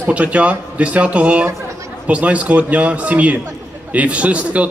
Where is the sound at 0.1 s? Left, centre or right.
Right.